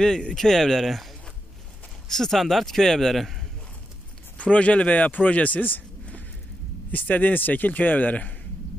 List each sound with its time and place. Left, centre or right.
0.0 s a man's voice: centre
4.4 s a man's voice: left